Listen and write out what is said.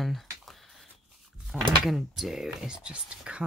And what I'm going to do is just cut.